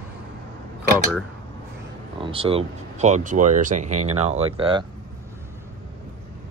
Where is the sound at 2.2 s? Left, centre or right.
Centre.